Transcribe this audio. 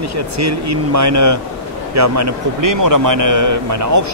Ich erzähle Ihnen meine Probleme oder meine Aufstellung.